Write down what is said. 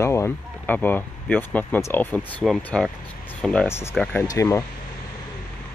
Dauern, aber wie oft macht man es auf und zu am Tag? Von daher ist das gar kein Thema.